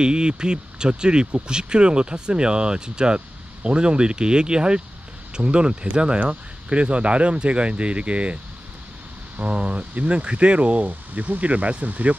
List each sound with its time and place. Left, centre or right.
0.0 s speech: centre
9.4 s speech: right